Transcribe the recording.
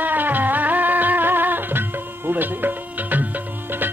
خوب ہے سئیں۔